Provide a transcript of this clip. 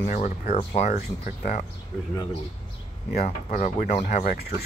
In there with a pair of pliers and picked out. There's another one. Yeah, but we don't have extra.